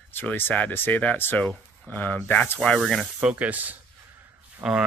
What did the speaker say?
It's really sad to say that. So that's why we're going to focus on.